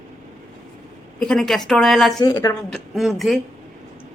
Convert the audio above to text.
এখানে castor oil আছে এটার মধ্যে।